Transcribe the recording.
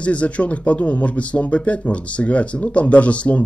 Здесь за черных подумал, может быть, слон b5 можно сыграть. Ну, там даже слон